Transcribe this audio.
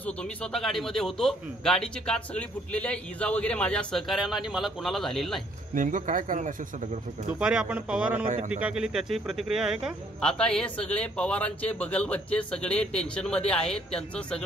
होतो, मी स्वतः गाडीमध्ये होतो. गाडीची काच सगळी फुटलेली आहे. इजा वगैरे माझ्या सहकाऱ्यांना आणि मला कोणाला झालेली नाही. नेमकं काय कारण असेल सर दगडफेक करायचं? दुपारी आपण पवारांवरती टीका केली, त्याची प्रतिक्रिया आहे का? आता हे सगळे पवारांचे बगल बच्चे सगळे टेन्शनमध्ये आहेत. त्यांचं सगळं.